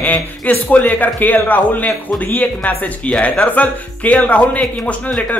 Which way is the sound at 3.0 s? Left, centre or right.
Centre.